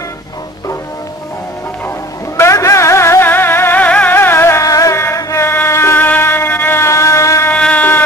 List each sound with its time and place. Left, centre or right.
2.3 s music: left
4.6 s music: left
7.5 s a sound: centre